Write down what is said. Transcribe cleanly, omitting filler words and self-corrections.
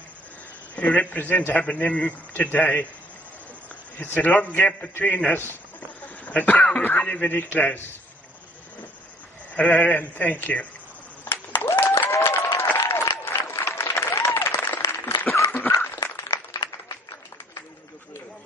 Who represent Habonim today. It's a long gap between us, but now we're very, very close. Hello and thank you.